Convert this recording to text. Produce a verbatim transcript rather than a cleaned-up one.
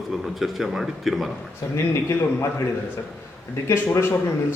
ಹತ್ರನೂ ಚರ್ಚೆ ಮಾಡಿ ತೀರ್ಮಾನ ಮಾಡಿ. ಸರ್, ನಿನ್ನ ನಿಖಿಲ್ ಒಂದು ಮಾತು ಹೇಳಿದ್ದಾರೆ sir, D K Suresh ಅವ್ರನ್ನ.